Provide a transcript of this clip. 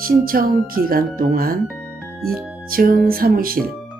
신청 기간 동안 2층 사무실.